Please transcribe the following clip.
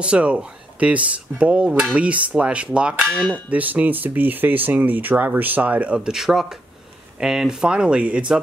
Also, this ball release slash lock pin, this needs to be facing the driver's side of the truck. And finally, it's up